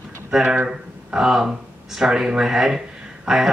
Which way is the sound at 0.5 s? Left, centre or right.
Centre.